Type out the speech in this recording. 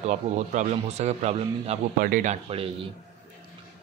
तो आपको बहुत प्रॉब्लम हो सकता है। प्रॉब्लम मीन आपको पर डे डांट पड़ेगी।